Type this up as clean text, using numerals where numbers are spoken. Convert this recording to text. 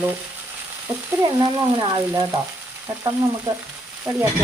ഒത്തിരി എണ്ണയൊന്നും അങ്ങനെ ആവില്ല കേട്ടോ. പെട്ടെന്ന് നമുക്ക് റെഡിയാക്കി.